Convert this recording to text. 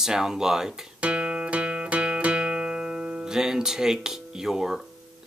Sound like. Then take your